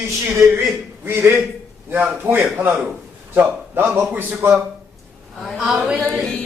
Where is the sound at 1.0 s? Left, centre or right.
Right.